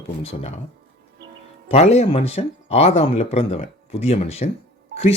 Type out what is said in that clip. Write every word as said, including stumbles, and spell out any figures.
சொன்னா, பழைய மனுஷன் ஆதாமில் பிறந்தவன், புதிய மனுஷன்.